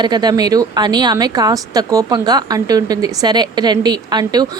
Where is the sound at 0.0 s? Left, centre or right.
Centre.